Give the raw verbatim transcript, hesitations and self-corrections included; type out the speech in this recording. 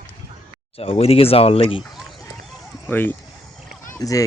আচ্ছা, ওইদিকে যাওয়ার লাগি ওই যে।